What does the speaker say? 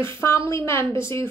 Family members who